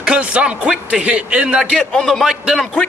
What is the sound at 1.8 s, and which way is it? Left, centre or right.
A man's voice, centre.